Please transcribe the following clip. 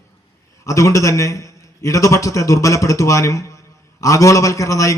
അതുകൊണ്ട് തന്നെ ഇടതുപക്ഷത്തെ ദുർബലപ്പെടുത്തുവാനും ആഗോളവൽക്കരണ നയങ്ങൾ.